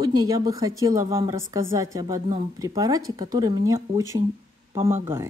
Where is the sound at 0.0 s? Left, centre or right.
Centre.